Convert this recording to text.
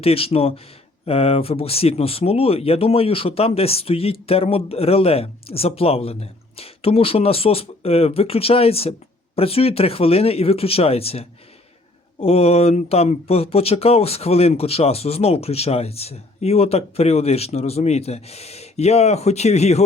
В епоксидну смолу, я думаю, що там десь стоїть термореле заплавлене. Тому що насос виключається, працює 3 хвилини і виключається. О, там почекав з хвилинку часу, знову включається. І отак періодично, розумієте? Я хотів його.